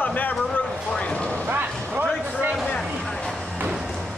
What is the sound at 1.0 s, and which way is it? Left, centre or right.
Vehicle, left.